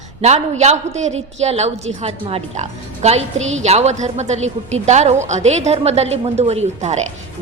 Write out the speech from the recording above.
ನಾನು ಯಾವುದೇ ರೀತಿಯ ಲವ್ ಜಿಹಾದ್ ಮಾಡಿಲ್ಲ. ಗಾಯತ್ರಿ ಯಾವ ಧರ್ಮದಲ್ಲಿ ಹುಟ್ಟಿದ್ದಾರೋ ಅದೇ ಧರ್ಮದಲ್ಲಿ ಮುಂದುವರಿಯುತ್ತಾರೆ.